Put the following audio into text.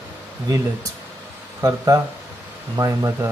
Village. કર્તા my mother.